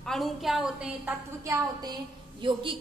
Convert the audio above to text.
अणु क्या होते हैं, तत्व क्या होते हैं, यौगिक।